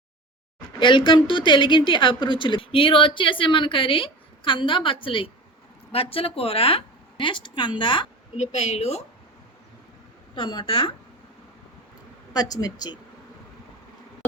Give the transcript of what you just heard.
Welcome to తెలుగింటి అభిరుచులు. ఈ రోజు చేసే మన కర్రీ కంద బచ్చలి, బచ్చల కూర. నెక్స్ట్ కంద, ఉల్లిపాయలు, టమోటా, పచ్చిమిర్చి.